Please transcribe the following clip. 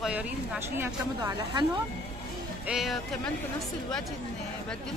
صغيرين عشان يعتمدوا على حالهم. كمان في نفس الوقت ان بديلهم.